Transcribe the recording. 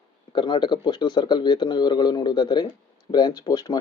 Karnataka postal circle ವೇತನ ವಿವರಗಳು ನೋಡುವುದಾದರೆ, ಬ್ರ್ಯಾಂಚ್ ಪೋಸ್ಟ್.